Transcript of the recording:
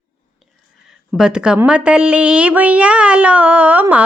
బతుకమ్మ తల్లి ఉయ్యాలో. మా.